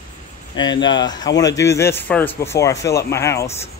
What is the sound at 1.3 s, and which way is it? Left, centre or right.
Speech, centre.